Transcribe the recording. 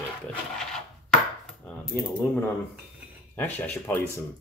But being aluminum, actually I should probably use some